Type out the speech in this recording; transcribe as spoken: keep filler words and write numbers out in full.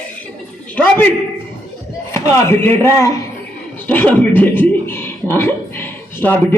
Stop it. Stop it రా, stop it, stop it.